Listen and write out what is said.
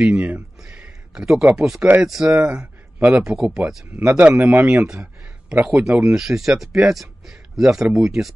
Линия. Как только опускается, надо покупать. На данный момент проходит на уровне 65. Завтра будет не